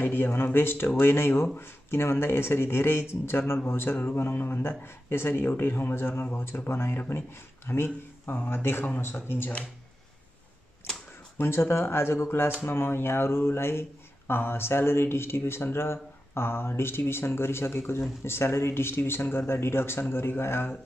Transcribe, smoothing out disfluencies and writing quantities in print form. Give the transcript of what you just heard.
Idea भनौँ, best way नै हो। किन भन्दा यसरी धेरै जर्नल भाउचरहरू बनाउनुभन्दा यसरी एउटै ठाउँमा जर्नल भाउचर बनाएर पनि हामी देखाउन सकिन्छ। हुन्छ त, आजको क्लासमा म यहाँहरूलाई स्यालेरी डिस्ट्रिब्युसन र डिस्ट्रिब्युसन गरिसकेको जुन स्यालेरी डिस्ट्रिब्युसन गर्दा डिडक्सन गरेको।